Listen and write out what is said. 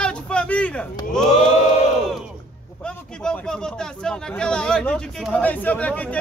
De família! Vamos que vamos pra votação naquela ordem de quem começou pra quem.